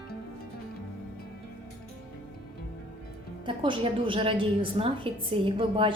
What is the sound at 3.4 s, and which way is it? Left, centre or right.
A woman's voice, centre.